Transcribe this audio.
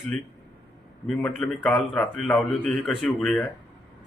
मी म्हटलं, मी काल रात्री लावली होती, ही कशी उघडी आहे?